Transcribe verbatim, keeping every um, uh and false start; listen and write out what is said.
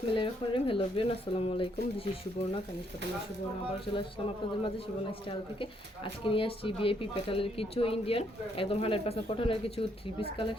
বিসমিল্লাহির রহমানির রহিম। Hello everyone, আসসালামু আলাইকুম। This is Suborna, Kaniz Fatema Suborna. আবার চলে আসলাম আপনাদের মাঝে সুবর্ণা স্টাইল থেকে। আজকে নিয়ে আসছি ভিআইপি প্যাটার্নের কিছু ইন্ডিয়ান একদম হান্ড্রেড পার্সেন্ট কটনের কিছু three piece collection.